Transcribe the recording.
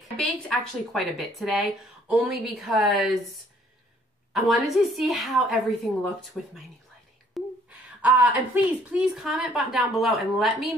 I baked actually quite a bit today, only because I wanted to see how everything looked with my new lighting. And please, please comment down below and let me